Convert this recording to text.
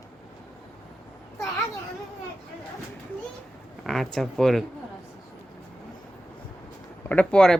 আচ্ছা পড়ুক, ওটা পরে।